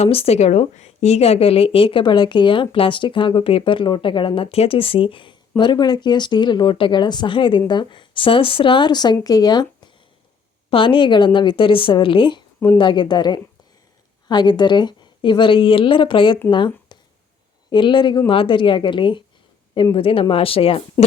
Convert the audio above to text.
ಸಂಸ್ಥೆಗಳು ಈಗಾಗಲೇ ಏಕಬಳಕೆಯ ಪ್ಲಾಸ್ಟಿಕ್ ಹಾಗೂ ಪೇಪರ್ ಲೋಟಗಳನ್ನು ತ್ಯಜಿಸಿ ಮರುಬಳಕೆಯ ಸ್ಟೀಲ್ ಲೋಟಗಳ ಸಹಾಯದಿಂದ ಸಹಸ್ರಾರು ಸಂಖ್ಯೆಯ ಪಾನೀಯಗಳನ್ನು ವಿತರಿಸುವಲ್ಲಿ ಮುಂದಾಗಿದ್ದಾರೆ. ಹಾಗಿದ್ದರೆ ಇವರ ಈ ಎಲ್ಲರ ಪ್ರಯತ್ನ ಎಲ್ಲರಿಗೂ ಮಾದರಿಯಾಗಲಿ ಎಂಬುದೇ ನಮ್ಮ ಆಶಯ.